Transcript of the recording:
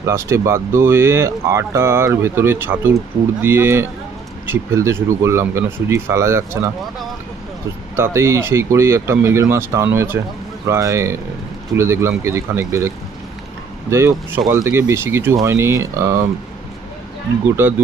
লাস্টে বাধ্য হয়ে আটার ভেতরে ছাতুর পুর দিয়ে ছিপ ফেলতে শুরু করলাম, কেন সুজি ফেলা যাচ্ছে না। তো তাতেই সেই করেই একটা মৃগেল মাছ টান হয়েছে, প্রায় তুলে দেখলাম কেজি খানেক দেড়েক। যাই হোক, সকাল থেকে বেশি কিছু হয়নি। গোটা।